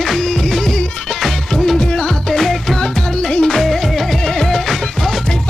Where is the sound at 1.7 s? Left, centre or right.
Left.